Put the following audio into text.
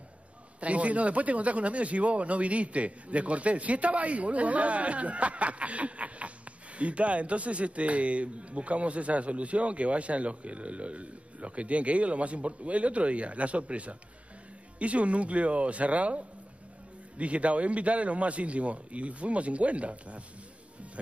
Sí, no, después te encontrás con un amigo y decís, vos no viniste, descortés. Si estaba ahí, boludo. Y ta, entonces buscamos esa solución, que vayan los que tienen que ir, lo más importante. El otro día, la sorpresa. Hice un núcleo cerrado, dije, ta, voy a invitar a los más íntimos. Y fuimos 50. Claro.